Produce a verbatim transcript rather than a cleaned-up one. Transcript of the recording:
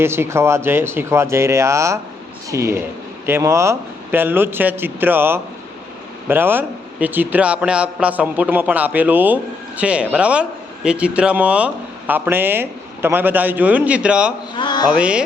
એ શીખવા જઈ શીખવા જઈ રહ્યા છીએ. તેમાં પહેલું જ છે ચિત્ર, બરાબર? એ ચિત્ર આપણે આપણા સંપુટમાં પણ આપેલું છે, બરાબર? એ ચિત્રમાં આપણે, તમે બધાએ જોયું ને ચિત્ર? હવે.